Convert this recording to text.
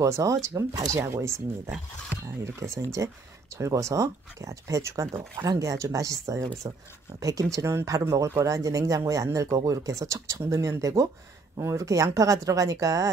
절거서 지금 다시 하고 있습니다. 이렇게 해서 이제 절거서 이렇게 아주 배추가 노란 게 아주 맛있어요. 그래서 백김치는 바로 먹을 거라 이제 냉장고에 안 넣을 거고 이렇게 해서 척척 넣으면 되고, 이렇게 양파가 들어가니까.